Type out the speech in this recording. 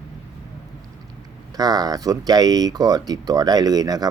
ถ้าสนใจก็ติดต่อได้เลยนะครับ